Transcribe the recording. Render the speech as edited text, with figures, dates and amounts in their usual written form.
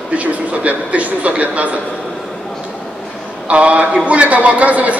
1700 лет назад. И более того, оказывается,